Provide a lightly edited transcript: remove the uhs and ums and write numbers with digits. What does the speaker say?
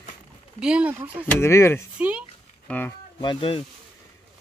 Bien, las bolsas. ¿Desde víveres? Sí. Ah, bueno, entonces.